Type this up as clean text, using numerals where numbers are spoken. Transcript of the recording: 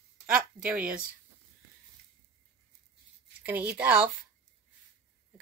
Ah, there he is. He's going to eat the elf.